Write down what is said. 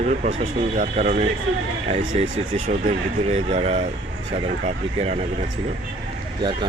প্রশাসন, যার কারণে সেই স্মৃতিসৌধের ভিতরে যারা সাধারণ পাবলিকের আনাগোনা ছিল, যার কারণে।